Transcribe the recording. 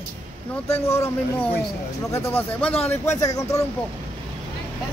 No tengo ahora mismo lo que esto va a hacer. Bueno, la delincuencia que controle un poco.